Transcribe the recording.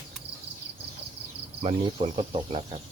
วันนี้ฝนก็ตกนะครับ